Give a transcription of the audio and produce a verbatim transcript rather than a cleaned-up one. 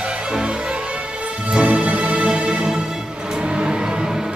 (no speech)